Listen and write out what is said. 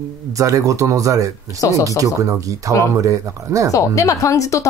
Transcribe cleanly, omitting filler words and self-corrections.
ざれ言のざれですね。そうそうそうそう。戯曲の戯、戯れだからね。そう。で、まあ漢字と